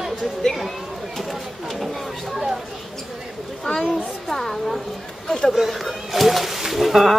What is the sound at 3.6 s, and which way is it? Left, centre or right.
A child's voice, centre.